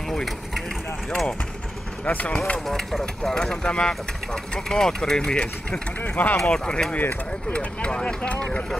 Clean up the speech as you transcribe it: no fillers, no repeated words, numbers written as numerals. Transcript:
Muihin. Kyllä. Joo. Tässä on tämä moottorimies. Mahamoottorimies.